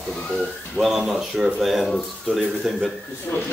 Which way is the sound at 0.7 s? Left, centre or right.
Centre.